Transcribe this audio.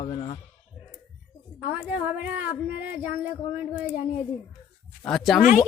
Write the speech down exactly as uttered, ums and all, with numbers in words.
হবে না? আমাদের হবে না, আপনারা জানলে কমেন্ট করে জানিয়ে দিন। আচ্ছা, আমি।